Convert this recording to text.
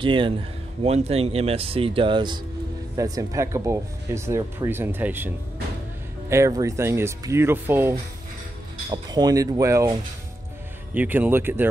Again, one thing MSC does that's impeccable is their presentation. Everything is beautiful, appointed well. You can look at their